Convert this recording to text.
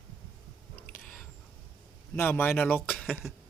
หน้าไม้นรก